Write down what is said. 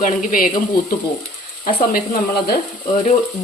ആണെങ്കിൽ വേഗം പൂത്തു പോകും. ആ സമയത്ത് നമ്മളത് ഒരു